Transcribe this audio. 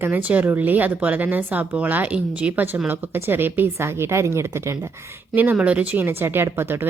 ചെറുള്ളി, അതുപോലെ തന്നെ സബോള, ഇഞ്ചി, പച്ചമുളകൊക്കെ ചെറിയ പീസാക്കിയിട്ട് അരിഞ്ഞെടുത്തിട്ടുണ്ട്. ഇനി നമ്മളൊരു ചീനച്ചട്ടി അടുപ്പത്തോട്ട്.